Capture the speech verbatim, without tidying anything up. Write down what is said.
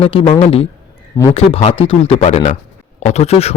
নাকি বাঙালি মুখে ভাতই তুলতে পারে না, অথচ।